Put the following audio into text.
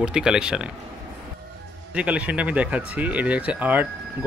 পরবর্তী কালেকশানে যে কালেকশনটা আমি দেখাচ্ছি, এটা হচ্ছে আর্ট।